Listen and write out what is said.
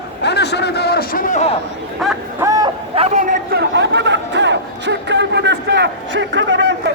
অনশনে যাওয়ার সমূহ ব্যর্থ এবং একজন অপদার্থ শিক্ষা উপদেষ্টা, শিক্ষক এবং।